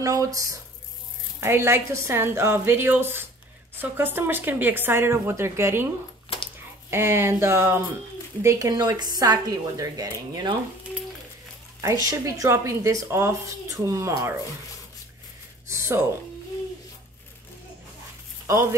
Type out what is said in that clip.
Notes. I like to send videos so customers can be excited of what they're getting, and they can know exactly what they're getting, you know. I should be dropping this off tomorrow. So all